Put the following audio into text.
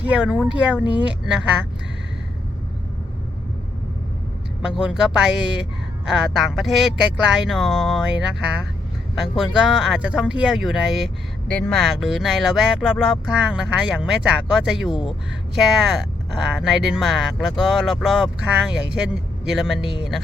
เที่ยวนู้นเที่ยวนี้นะคะ บางคนก็ไป ต่างประเทศไกลๆหน่อยนะคะ บางคนก็อาจจะท่องเที่ยวอยู่ในเดนมาร์กหรือในละแวกรอบๆข้างนะคะ อย่างแม่จ๋าก็จะอยู่แค่ ในเดนมาร์กแล้วก็รอบๆข้างอย่างเช่นเยอรมนีนะคะ